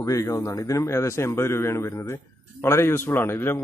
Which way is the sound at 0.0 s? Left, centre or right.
Left.